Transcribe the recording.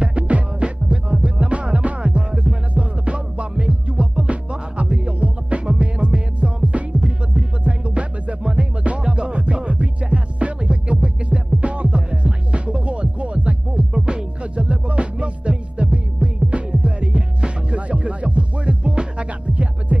Get with the mind. 'Cause when I start to flow, I make you a believer. I be a Hall of Fame, my man, Tom Steve, Fever, Fever, Tango Weapons. If my name is Barker, beat your ass silly, quick, quick, step farther. Slice your chords like Wolverine. 'Cause your lyrical needs to be redeemed. Better yet, 'cause yo, word is born, I got the capitation.